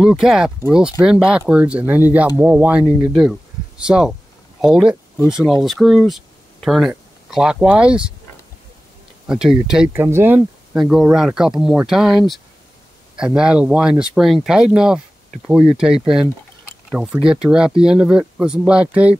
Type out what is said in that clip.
Blue cap will spin backwards, and then you got more winding to do. So hold it, loosen all the screws, turn it clockwise until your tape comes in, then go around a couple more times, and that'll wind the spring tight enough to pull your tape in. Don't forget to wrap the end of it with some black tape.